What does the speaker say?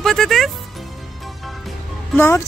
Patates. Ne yapacağız?